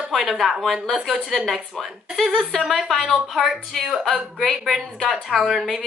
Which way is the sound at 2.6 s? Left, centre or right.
Centre.